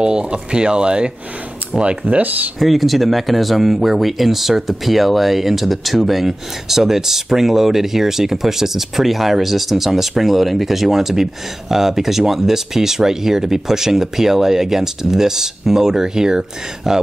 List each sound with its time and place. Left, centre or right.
0.0 s speech: right
2.6 s speech: centre